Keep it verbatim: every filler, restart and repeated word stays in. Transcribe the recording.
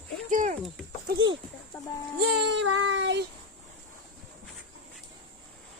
Sure. Sige. Bye-bye. Yay, bye.